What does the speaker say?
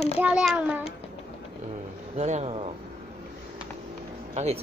很漂亮吗？嗯，好漂亮哦。它可以。